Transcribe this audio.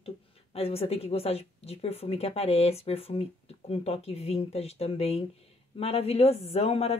Mas você tem que gostar de perfume que aparece, perfume com toque vintage também. Maravilhosão, maravilhoso.